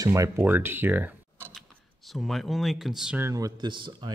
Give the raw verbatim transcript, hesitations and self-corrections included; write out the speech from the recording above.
To my board here. So my only concern with this